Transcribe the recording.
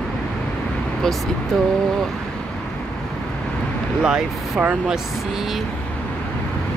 Tapos ito, Life Pharmacy.